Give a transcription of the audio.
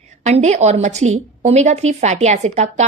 अंडे और मछली omega 3 fatty acid का।